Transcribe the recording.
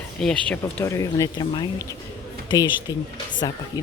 Я ще повторюю, вони тримають тиждень запах.